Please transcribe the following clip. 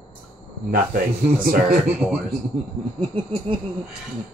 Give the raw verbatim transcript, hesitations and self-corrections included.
Nothing, sir. Whores.